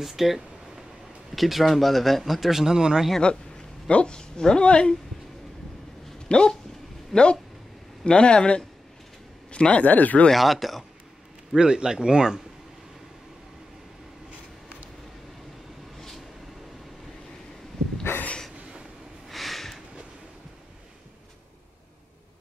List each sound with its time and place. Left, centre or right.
0.0 s speech: centre
3.2 s a sound: left
3.9 s speech: left
6.2 s speech: left
8.0 s speech: left
10.3 s speech: centre
11.5 s speech: centre
19.2 s a sound: centre